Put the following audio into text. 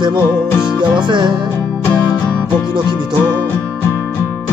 ても幸せ、僕の君と。